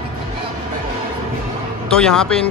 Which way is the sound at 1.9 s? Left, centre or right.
Centre.